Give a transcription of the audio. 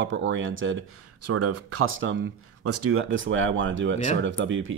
Oriented, sort of custom, let's do this the way I want to do it, sort of WPE.